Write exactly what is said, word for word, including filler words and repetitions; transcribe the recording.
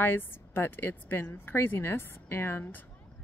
But it's been craziness, and